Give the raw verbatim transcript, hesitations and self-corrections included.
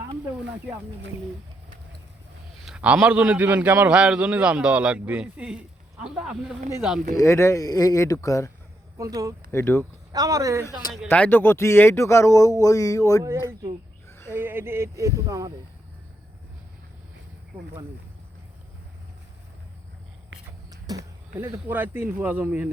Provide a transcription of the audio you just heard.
দাম দেবো নাকি আপনার জন্য? আমার জন্য দিবেন কি, আমার ভাইয়ের জন্য জান দেওয়া লাগবে। আমরা আপনার জন্যই জানতে। এটা এইটুক কার? কোনটুক? এইটুক। আমারে। তাই তো কথি, এইটুক আর ওই ওই ওই এইটুক, এই এই- এই- এইটুক আমাদের কোম্পানি। এখানে তো প্রায় তিন ফুয়া জমি। এখানে।